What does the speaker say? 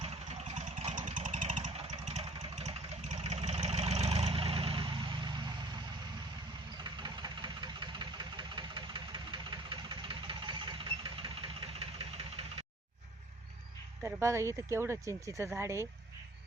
तर बघा इथं केवढं चिंचीचं झाड आहे.